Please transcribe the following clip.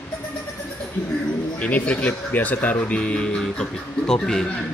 Ini free clip biasa taruh di topi. Topi.